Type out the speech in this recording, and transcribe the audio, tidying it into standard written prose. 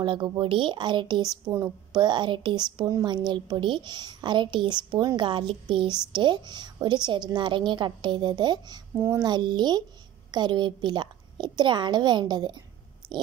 മുളക് പൊടി, അര ടീസ്പൂൺ ഉപ്പ്, അര ടീസ്പൂൺ മഞ്ഞൾപ്പൊടി, അര teaspoon garlic paste, ഒരു ചെറുനാരങ്ങ കട്ട് ചെയ്തത്, 3 അല്ലി കറിവേപ്പില. ഇത്രയാണ് വേണ്ടത്.